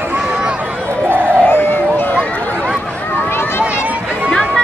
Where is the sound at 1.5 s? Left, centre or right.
Left.